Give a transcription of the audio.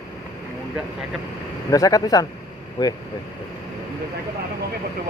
Mundak 50. Mundak 50 pisan. Weh, weh. Mundak 50 anu wonge padha.